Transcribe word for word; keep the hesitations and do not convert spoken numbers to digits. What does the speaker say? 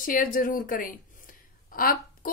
Share जरूर करें। आपको।